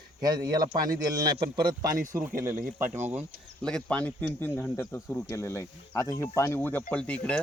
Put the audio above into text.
याला पाणी दिलेलं नाही, पण परत पाणी सुरू केलेलं आहे. हे पाठीमागून लगेच पाणी 3-3 घंट्याचं सुरू केलेलं आहे. आता हे पाणी उद्या पलटी इकडं.